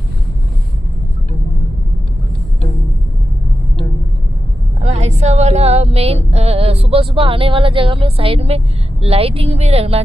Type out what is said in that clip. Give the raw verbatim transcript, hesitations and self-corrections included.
और ऐसा वाला मेन सुबह सुबह आने वाला जगह में साइड में लाइटिंग भी रखना।